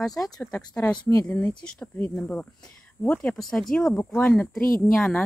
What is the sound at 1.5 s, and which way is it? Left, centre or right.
A woman's voice, centre.